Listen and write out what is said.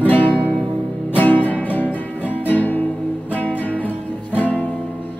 (no speech)